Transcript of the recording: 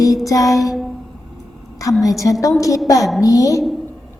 ดีใจ ทำไมฉันต้องคิดแบบนี้